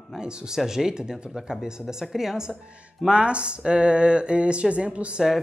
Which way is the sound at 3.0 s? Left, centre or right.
Right.